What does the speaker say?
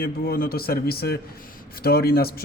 Nie było, no to serwisy w teorii na